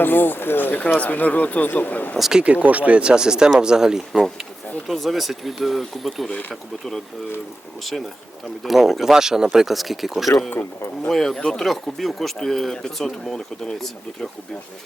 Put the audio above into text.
Якраз він топливо. А скільки коштує ця система взагалі? Ну, Ну, то зависить від кубатури, яка кубатура машини. Там іде, наприклад, ну ваша, наприклад, скільки коштує? Моє до 3 кубів коштує 500 умовних одиниць, до 3 кубів.